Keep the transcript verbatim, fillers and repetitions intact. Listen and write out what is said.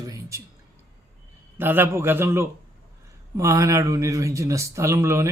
నిర్వహించింది. దాదాపు గతంలో మహానాడు నిర్వహించిన స్థలంలోనే.